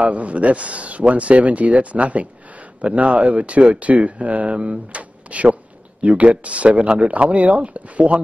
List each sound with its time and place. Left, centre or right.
0.0 s speech: right